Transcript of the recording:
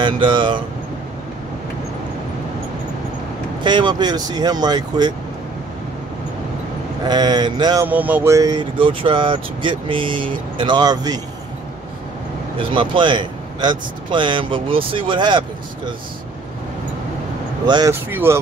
And came up here to see him right quick. And now I'm on my way to go try to get me an RV. Is my plan. That's the plan, but we'll see what happens, because the last few of